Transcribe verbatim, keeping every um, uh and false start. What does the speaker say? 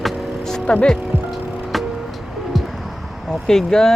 Tabi. Okay guys.